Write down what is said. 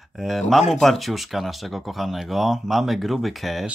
Mamy Uparciuszka naszego kochanego, mamy gruby cash.